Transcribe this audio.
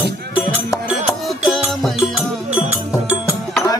நிரந்தர தூக்கமையா.